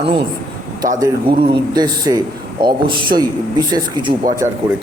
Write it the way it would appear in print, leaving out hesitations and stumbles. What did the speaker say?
মানুষ তাদের গুরুর উদ্দেশ্যে অবশ্যই বিশেষ কিছু উপাচার করে।